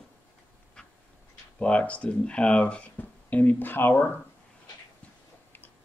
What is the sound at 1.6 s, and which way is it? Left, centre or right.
Speech, centre.